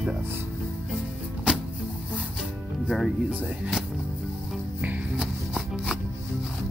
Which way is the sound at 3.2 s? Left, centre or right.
Centre.